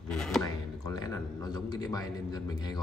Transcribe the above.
Vì cái này có lẽ là nó giống cái đĩa bay nên dân mình hay gọi.